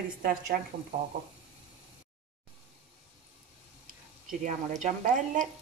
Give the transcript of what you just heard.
Distrarci anche un poco. Giriamo le ciambelle.